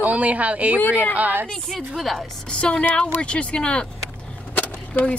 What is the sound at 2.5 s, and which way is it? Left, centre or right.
Speech, left.